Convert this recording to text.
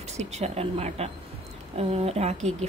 ఇచ్చారనమాట, రాఖీ గిఫ్ట్.